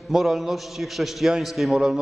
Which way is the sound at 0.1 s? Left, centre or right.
Centre.